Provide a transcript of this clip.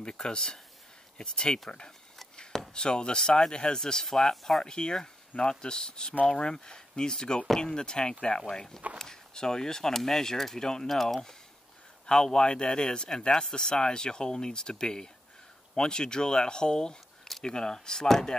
Because it's tapered. So the side that has this flat part here, not this small rim, needs to go in the tank that way. So you just want to measure, if you don't know, how wide that is, and that's the size your hole needs to be. Once you drill that hole, you're going to slide that